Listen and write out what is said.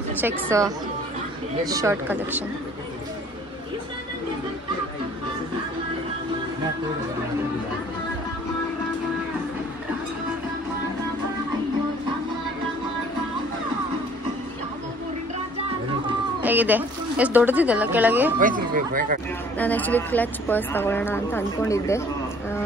Cheques shirt collection. ಹೇಗಿದೆ? ಎಷ್ಟು ದೊಡ್ಡದಿದೆಲ್ಲ ಕೆಳಗೆ. ನಾನು actually clutch purse ತಗೊಳ್ಳೋಣ ಅಂತ ಅಂದ್ಕೊಂಡಿದ್ದೆ.